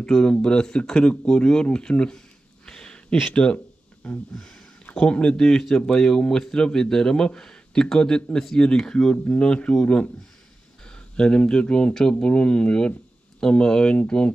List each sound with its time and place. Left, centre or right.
0.0 s speech: centre
3.3 s a sound: centre
4.4 s a sound: centre
5.0 s speech: left
5.4 s speech: centre
10.9 s speech: centre